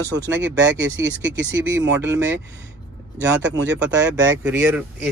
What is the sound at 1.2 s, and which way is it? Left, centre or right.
Speech, right.